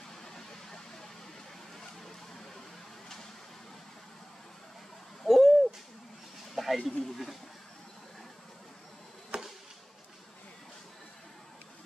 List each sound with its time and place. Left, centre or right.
5.2 s owl: centre
6.5 s a sound: centre
6.8 s speech: left
9.3 s chop: right